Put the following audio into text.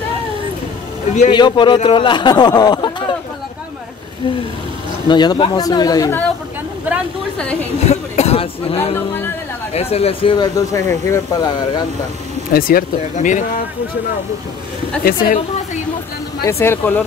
Y yo por otro lado. Con la cámara. No, ya no podemos subir ahí. Porque anda un gran dulce de jengibre. Ah, sí. Ese le sirve el dulce de jengibre para la garganta. Es cierto. Miren. Ha funcionado mucho. Así que vamos a seguir mostrando más. Ese es el color.